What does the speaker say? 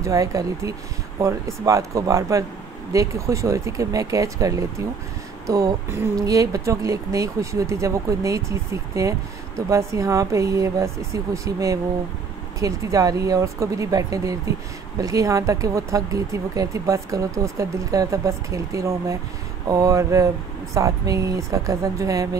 Enjoy कर रही थी और इस बात को बार बार देख के खुश हो रही थी कि मैं कैच कर लेती हूँ। तो ये बच्चों के लिए एक नई खुशी होती है जब वो कोई नई चीज़ सीखते हैं। तो बस यहाँ पे ये बस इसी खुशी में वो खेलती जा रही है और उसको भी नहीं बैठने दे रही थी, बल्कि यहाँ तक कि वो थक गई थी, वो कहती बस करो, तो उसका दिल कर रहा था बस खेलती रहूँ मैं। और साथ में ही इसका कज़न जो है।